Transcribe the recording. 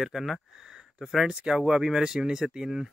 करना। तो फ्रेंड्स क्या हुआ, अभी मेरे सिवनी से 3